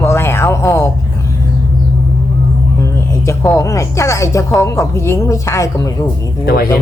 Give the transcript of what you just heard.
บอกให้เอาออก ไอ้เจ้าของน่ะจักไอ้เจ้าของกับผู้หญิงไม่ใช่ก็ไม่รู้อีก แต่ว่าเห็น